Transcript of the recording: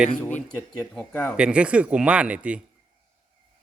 07769 เป็นคือกุมารนี่ติ